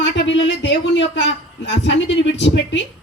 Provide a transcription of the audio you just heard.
మాట వినలే, దేవుని యొక్క సన్నిధిని విడిచిపెట్టి.